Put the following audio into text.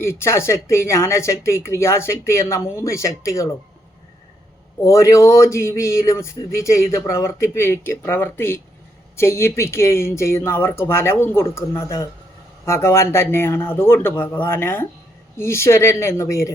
ഇച്ഛാശക്തി, ജ്ഞാനശക്തി, ക്രിയാശക്തി എന്ന മൂന്ന് ശക്തികളും ഓരോ ജീവിയിലും സ്ഥിതി ചെയ്ത് പ്രവൃത്തി ചെയ്യിപ്പിക്കുകയും ചെയ്യുന്ന, അവർക്ക് ഫലവും കൊടുക്കുന്നത് ഭഗവാൻ തന്നെയാണ്. അതുകൊണ്ട് ഭഗവാന് ഈശ്വരൻ എന്നു പേര്.